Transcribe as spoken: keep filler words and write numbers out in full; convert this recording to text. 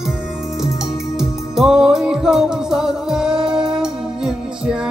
Tôi không giận em nhưng.